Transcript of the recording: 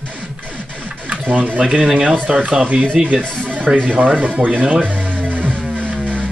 It's one, like anything else, starts off easy, gets crazy hard before you know it.